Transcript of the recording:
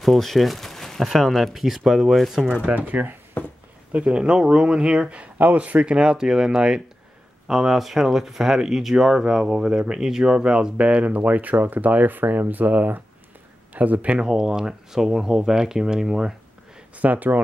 Bullshit. I found that piece, by the way. It's somewhere back here. Look at it. No room in here. I was freaking out the other night. I was trying to look if I had an EGR valve over there. My EGR valve's bad in the white truck. The diaphragm's has a pinhole on it, so it won't hold vacuum anymore. It's not throwing.